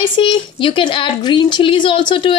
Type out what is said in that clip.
Spicy, you can add green chilies also to